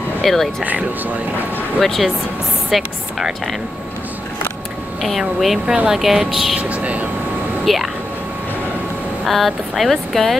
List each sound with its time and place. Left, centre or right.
0.2 s speech: centre
1.8 s speech: centre
5.4 s speech: centre
6.6 s speech: right
7.6 s speech: centre
9.2 s speech: centre